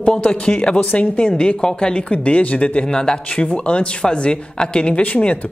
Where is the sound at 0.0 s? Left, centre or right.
Left.